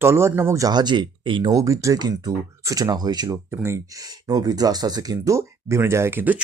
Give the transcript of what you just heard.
তলোয়ার নামক জাহাজে এই নৌবিদ্রোহের কিন্তু সূচনা হয়েছিল এবং এই নৌবিদ্রোহ আস্তে আস্তে কিন্তু বিভিন্ন জায়গায় কিন্তু।